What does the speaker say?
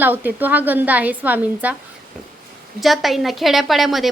लावते तो हा गंध आहे स्वामींचा. ज्या ताईंना खेड्यापाड्यामध्ये.